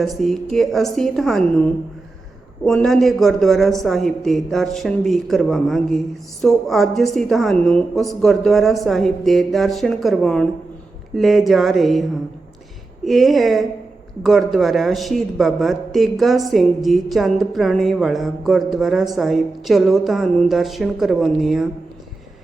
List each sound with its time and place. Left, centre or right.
0.0 s a man's voice: centre
13.1 s a man's voice: centre